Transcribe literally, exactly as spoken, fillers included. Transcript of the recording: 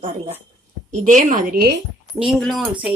பாருங்க. இதே மாதிரி நீங்களும்.